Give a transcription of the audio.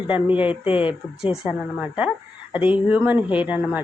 Dummy అయితే book చేశాను అనమాట. అది హ్యూమన్ హెయిర్ అనమాట.